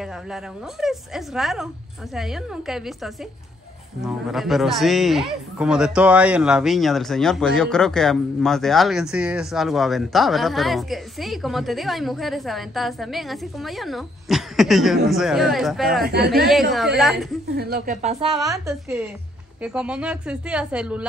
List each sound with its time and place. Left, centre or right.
0.0 s a man's voice: centre
16.0 s speech: right
16.7 s a man's voice: centre
17.6 s a woman's voice: right; by 21.0 s centre